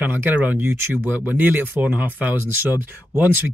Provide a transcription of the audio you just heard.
Channel, get around YouTube. We're nearly at 4,500 subs. Once we